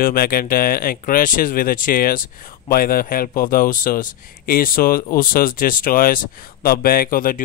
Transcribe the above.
McIntyre and crashes with the chairs by the help of the Usos. Usos destroys the back of the.